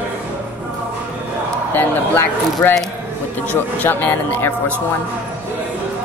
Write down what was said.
Then the black Dubre with the Jumpman and the Air Force One.